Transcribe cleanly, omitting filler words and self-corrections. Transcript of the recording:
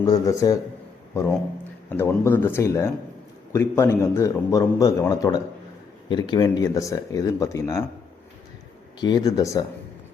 9 தசை வரும். அந்த 9 தசையில் குறிப்பாக நீங்கள் வந்து ரொம்ப ரொம்ப கவனத்தோடு இருக்க வேண்டிய தசை எதுன்னு பார்த்தீங்கன்னா கேது தசை.